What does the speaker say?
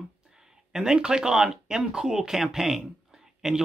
And then click on MCool Campaign, and you'll